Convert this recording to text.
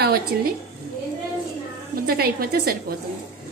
వచ్చింది, ముద్దకు అయిపోతే సరిపోతుంది.